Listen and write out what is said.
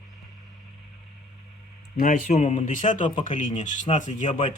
На i7 10 покоління, 16 ГБ.